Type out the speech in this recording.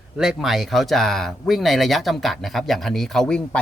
เลขไมล์เขาจะวิ่งในระยะจำกัดนะครับ อย่างคันนี้เขาวิ่งไป